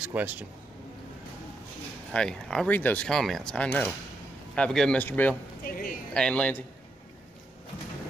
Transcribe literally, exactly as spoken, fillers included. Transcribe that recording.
Question. Hey, I read those comments. I know. Have a good Mister Bill. Take care. And Lindsay.